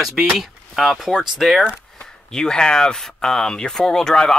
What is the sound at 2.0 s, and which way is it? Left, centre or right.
Speech, centre.